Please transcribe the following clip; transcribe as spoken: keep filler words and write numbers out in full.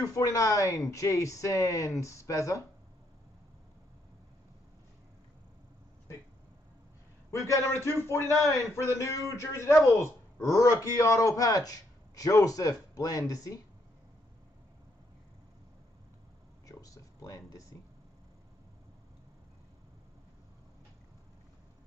forty-nine, Jason Spezza. We've got number two forty-nine for the New Jersey Devils, rookie auto patch, Joseph Blandisi. Joseph Blandisi.